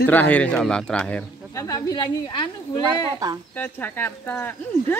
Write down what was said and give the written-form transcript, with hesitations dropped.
Terakhir insyaallah, terakhir. Kan tak bilangi anu boleh ke Jakarta. Enggak.